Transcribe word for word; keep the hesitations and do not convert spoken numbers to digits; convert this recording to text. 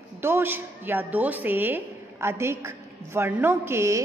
दो या दो से अधिक वर्णों के।